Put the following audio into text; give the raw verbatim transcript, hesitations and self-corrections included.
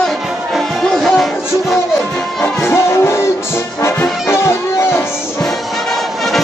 We gaan met z'n allen van links naar rechts.